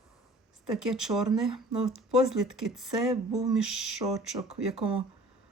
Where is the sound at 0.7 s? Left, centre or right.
Centre.